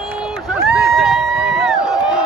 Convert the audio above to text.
Rouge, c'était.